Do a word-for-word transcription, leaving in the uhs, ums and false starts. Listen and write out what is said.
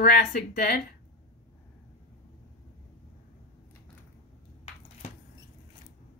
Jurassic Dead.